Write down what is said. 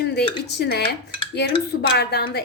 Şimdi içine yarım su bardağında